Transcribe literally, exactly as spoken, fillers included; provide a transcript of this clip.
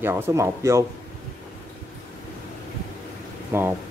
Giỏ số một vô. một.